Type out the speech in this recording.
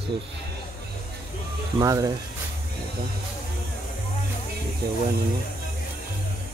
Sus madres, ¿verdad? Y qué bueno, ¿no?